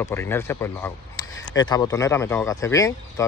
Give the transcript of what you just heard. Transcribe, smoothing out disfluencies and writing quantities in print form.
Por inercia pues lo hago. Esta botonera me tengo que hacer bien.